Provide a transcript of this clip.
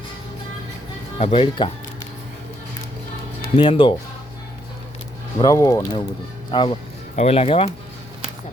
આ ભડકા, મેંદો, રવો ને એવું બધું. આ ઓલા કેવા.